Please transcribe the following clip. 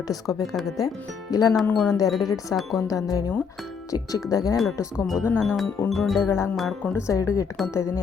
ಲಟ್ಟಿಸ್ಕೋಬೇಕಾಗುತ್ತೆ. ಇಲ್ಲ ನನಗೆ ಒಂದೊಂದು ಎರಡೆರಡು ಸಾಕು ಅಂತಂದರೆ ನೀವು ಚಿಕ್ಕ ಚಿಕ್ಕದಾಗೇ ಲಟ್ಟಿಸ್ಕೊಬೋದು. ನಾನು ಉಂಡುಂಡೆಗಳಾಗಿ ಮಾಡಿಕೊಂಡು ಸೈಡಿಗೆ ಇಟ್ಕೊತಾ ಇದ್ದೀನಿ.